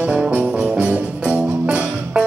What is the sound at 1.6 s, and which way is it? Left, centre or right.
Music, centre.